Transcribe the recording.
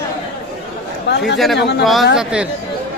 Friesian এবং cross জাতের।